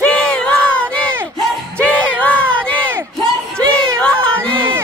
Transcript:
지원이! 지원이! 지원이!